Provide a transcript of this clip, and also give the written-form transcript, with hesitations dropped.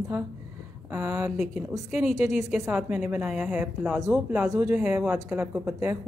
था। लेकिन उसके नीचे जी इसके साथ मैंने बनाया है प्लाज़ो। प्लाज़ो जो है वो आजकल आपको पता है।